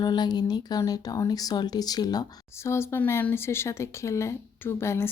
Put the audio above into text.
লাগেনি, কারণ এটা অনেক সল্টি ছিল। সস বা ম্যায়োনিজের সাথে খেলে একটু ব্যালেন্স।